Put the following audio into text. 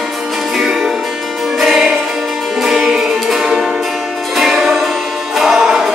You make me new. You are.